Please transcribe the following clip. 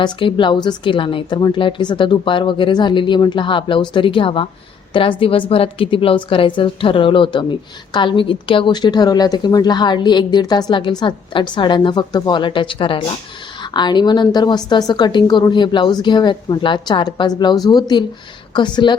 आज काही ब्लाऊजच केला नाही, तर म्हटलं ॲटलिस्ट आता दुपार वगैरे झालेली आहे, म्हटलं हा ब्लाऊज तरी घ्यावा. तर आज दिवसभरात किती ब्लाऊज करायचं ठरवलं होतं मी. काल मी इतक्या गोष्टी ठरवल्या होत्या की म्हटलं हार्डली 1-1.5 तास लागेल 7-8 साड्यांना फक्त फॉल अटॅच करायला. आणि मग नंतर मस्त असं कटिंग करून हे ब्लाऊज घ्याव्यात. म्हटलं आज 4-5 ब्लाऊज होतील. कसलं.